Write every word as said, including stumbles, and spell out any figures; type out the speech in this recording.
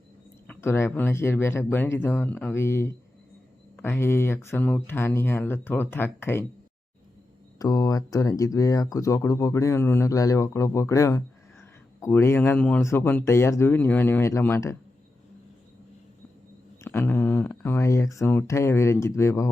તો રાઇફલના શેર બેઠક બની દીધો. હવે પાછી એક્શનમાં ઉઠાની હાલત, થોડો થાક ખાઈ. તો આજ તો રંજીતભાઈ આખું ચોકડું પકડ્યું અને રોનકલાલે ઓકળો પકડ્યો. કુડી અંગાત માણસો પણ તૈયાર જોયું ને એવા એટલા માટે. અને હવે એક્શન ઉઠાઈ હવે રંજીતભાઈ.